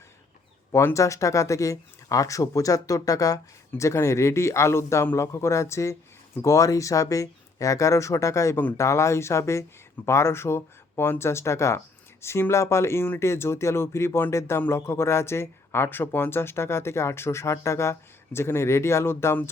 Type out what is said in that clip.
50 টাকা থেকে 875 টাকা, যেখানে রেডি আলুর দাম লক্ষ্য করা যাচ্ছে গড় হিসাবে 1100 টাকা এবং ডালা হিসাবে 1250 টাকা। সিমলাপাল ইউনিটে জ্যোতি আলু ফ্রি বন্ডের দাম লক্ষ্য করা আছে 850 টাকা থেকে 860 টাকা, যেখানে রেডি আলুর দাম।